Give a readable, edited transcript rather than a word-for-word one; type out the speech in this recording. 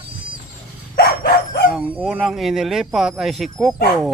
Ang unang inilipat ay si Coco.